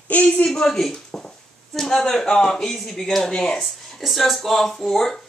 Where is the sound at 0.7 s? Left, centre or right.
Centre.